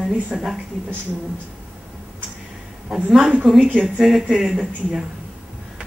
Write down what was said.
אני סדקתי את השלמות. אז מה מקומי כיוצרת דתייה?